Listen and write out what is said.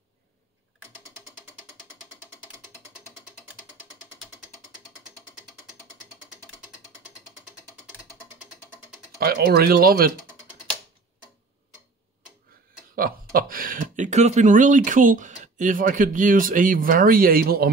I already love it. It could have been really cool if I could use a variable or